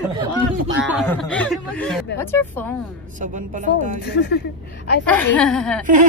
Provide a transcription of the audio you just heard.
What's your phone? Saban pa lang tayo. iPhone 8.